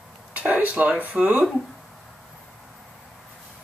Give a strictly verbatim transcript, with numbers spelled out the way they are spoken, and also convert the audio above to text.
Tastes like food.